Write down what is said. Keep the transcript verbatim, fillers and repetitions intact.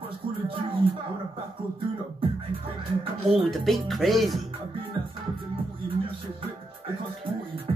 Oh, the beat crazy.